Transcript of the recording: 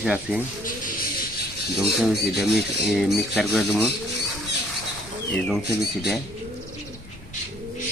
আছে দংশা বেশিটা মিক্সার করে দেবো। এই দংশা বেশিটা।